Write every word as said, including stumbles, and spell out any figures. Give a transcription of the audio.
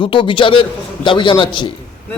দ্রুত বিচারের দাবি জানাচ্ছি।